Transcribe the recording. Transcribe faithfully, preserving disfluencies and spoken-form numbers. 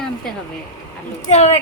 আনতে হবে আলু। হবে।